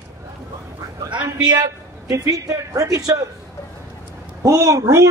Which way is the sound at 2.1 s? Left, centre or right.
Right.